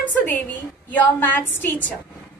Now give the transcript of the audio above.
I'm Sudevi, your maths teacher.